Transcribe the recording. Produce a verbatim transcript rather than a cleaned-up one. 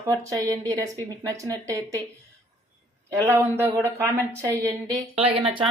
Support చేయండి. Recipe మీకు నచ్చినట్టయితే ఎలా ఉందో కూడా కామెంట్ చేయండి. అలాగే నా ఛానల్.